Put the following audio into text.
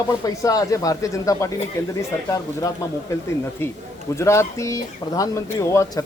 પણ પૈસા આજે ભારતીય જનતા પાર્ટીની કેન્દ્રની સરકાર ગુજરાતમાં મોકલતી નથી. ગુજરાતી પ્રધાનમંત્રી હોવા છતાં.